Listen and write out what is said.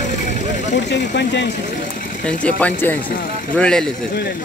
पुढचे बी 85. त्यांचे 85, जुळलेलेच आहेत. जुळलेले.